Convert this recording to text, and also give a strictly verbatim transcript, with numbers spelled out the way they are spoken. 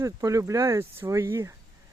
Полюбляють свої.